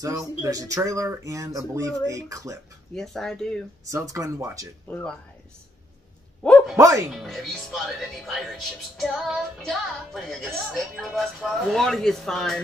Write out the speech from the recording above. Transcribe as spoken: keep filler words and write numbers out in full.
So there's a trailer and I believe a clip. Yes, I do. So let's go ahead and watch it. Blue eyes. Woo! Bang! Have you spotted any pirate ships? Duh. Duh. What, are you gonna get snippy with us, Bob? Water is fine.